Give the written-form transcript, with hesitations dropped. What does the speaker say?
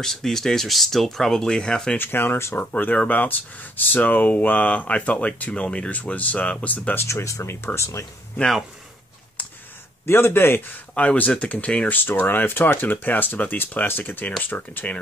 These days are still probably half-inch counters or thereabouts. So I felt like 2 millimeters was the best choice for me personally. Now, the other day I was at the Container Store, and I've talked in the past about these plastic Container Store containers.